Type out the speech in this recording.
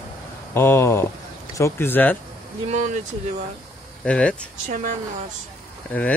Oo, çok güzel. Limon reçeli var. Evet. Çemen var. Evet.